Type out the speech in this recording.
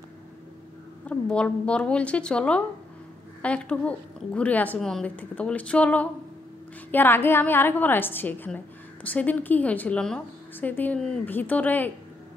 আর বর বলছে চলো আর একটু ঘুরে আসি মন্দির থেকে, তো বলি চলো। এর আগে আমি আরেকবার আসছি এখানে, তো সেদিন কি হয়েছিল না, সেদিন ভিতরে।